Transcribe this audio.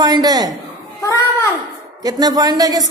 Point है? बराबर। कितने पॉइंट है किस?